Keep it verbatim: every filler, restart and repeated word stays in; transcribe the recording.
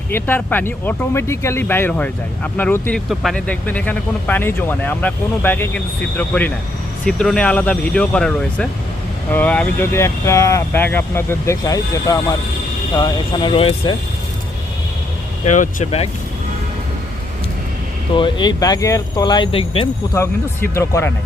এটার পানি অটোমেটিক্যালি বাইর হয়ে যায়। আপনার অতিরিক্ত পানি দেখবেন এখানে কোনো পানি জমা নেই। আমরা কোনো ব্যাগে কিন্তু ছিদ্র করি না, ছিদ্র নিয়ে আলাদা ভিডিও করা রয়েছে। আমি যদি একটা ব্যাগ আপনাদের দেখাই যেটা আমার এখানে রয়েছে, এ হচ্ছে ব্যাগ। তো এই ব্যাগের তলায় দেখবেন কোথাও কিন্তু ছিদ্র করা নাই।